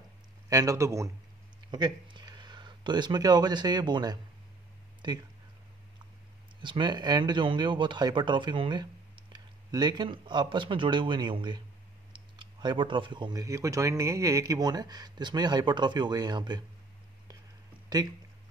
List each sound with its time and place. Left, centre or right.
0.5 s speech: centre
6.6 s speech: centre